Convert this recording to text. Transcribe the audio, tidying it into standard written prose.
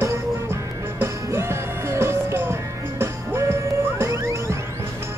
If I could escape.